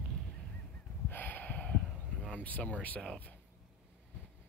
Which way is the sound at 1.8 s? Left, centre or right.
Centre.